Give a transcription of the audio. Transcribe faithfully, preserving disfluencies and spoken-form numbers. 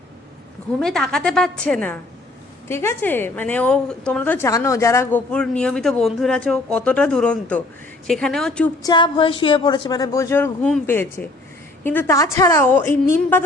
ঘুমে তাকাতে পারছে না, ঠিক আছে? মানে ও, তোমরা তো জানো যারা গোপুর নিয়মিত বন্ধুরা আছে, ও কতটা দুরন্ত। সেখানে ও চুপচাপ হয়ে শুয়ে পড়েছে, মানে বোঝো ওর ঘুম পেয়েছে। কিন্তু তাছাড়াও এই নিম পাতা।